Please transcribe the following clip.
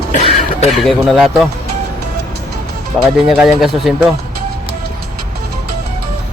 Ito, bigay ko na lahat to. Baka di niya kayang gastusin to.